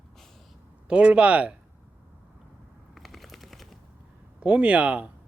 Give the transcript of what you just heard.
돌발. 봄이야.